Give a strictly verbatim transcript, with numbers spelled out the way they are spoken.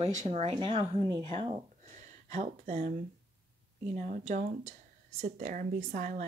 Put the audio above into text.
Right now who need help. Help them. You know, don't sit there and be silent.